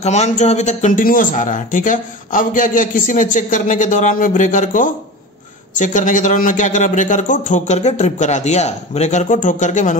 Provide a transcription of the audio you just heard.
Command जो है अभी तक कंटिन्यूअस आ रहा है, ठीक है। अब क्या किया, किसी ने चेक करने के दौरान में ब्रेकर को चेक करने के दौरान में क्या करा, ब्रेकर को ठोक करके ट्रिप करा दिया, ब्रेकर को ठोक करके।